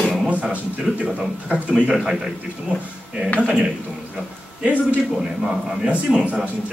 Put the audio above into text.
なものを探しに来てるっていう方も、高くてもいいから買いたいっていう人も、中にはいると思うんですが、原則結構ね、まあ、安いものを探しに来て